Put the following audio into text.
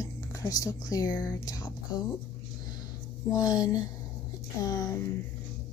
Crystal clear top coat one.